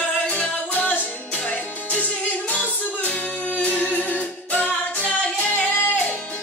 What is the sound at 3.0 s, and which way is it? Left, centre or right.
Music, left.